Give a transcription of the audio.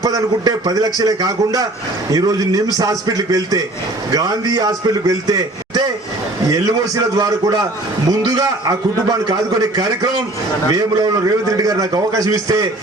తప్పదనుకుంటే 10 లక్షలే కాకుండా ఈరోజు నిమ్స్ హాస్పిటల్కి వెళ్తే, గాంధీ హాస్పిటల్కి వెళ్తే ఎల్ఓసీల ద్వారా కూడా ముందుగా ఆ కుటుంబానికి ఆదుకునే కార్యక్రమం వేములలో రేవంత్ రెడ్డి గారు నాకు అవకాశం ఇస్తే.